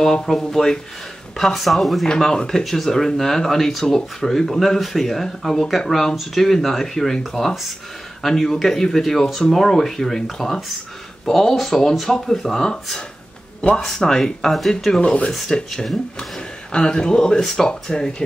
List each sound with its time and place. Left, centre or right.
0.0 s speech: centre
2.0 s speech: centre
13.7 s speech: centre
15.0 s speech: left
15.5 s speech: centre
17.4 s speech: centre
17.6 s speech: centre